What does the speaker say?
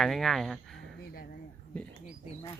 ง่ายๆฮะ นี่ได้ไหมเนี่ยนี่ดึงมา